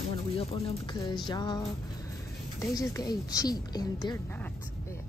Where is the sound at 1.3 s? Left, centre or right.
Centre.